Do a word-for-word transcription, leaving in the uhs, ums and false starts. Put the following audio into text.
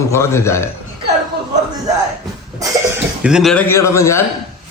കുറഞ്ഞ ചായ. കടുപ്പം കുറഞ്ഞ ചായ. ഇതിന്റെ ഇടയ്ക്ക് കിടന്ന് ഞാൻ.